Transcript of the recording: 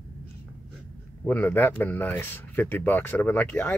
Wouldn't have that been nice? 50 bucks. I'd have been like, yeah, I